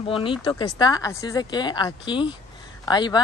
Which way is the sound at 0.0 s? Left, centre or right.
Centre.